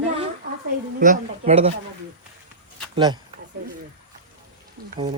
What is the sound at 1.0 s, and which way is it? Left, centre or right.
Speech, centre.